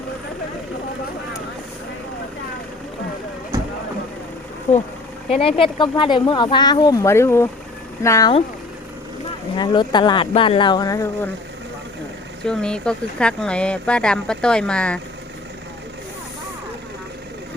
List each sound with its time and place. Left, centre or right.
5.3 s speech: left
9.6 s speech: centre
12.5 s speech: centre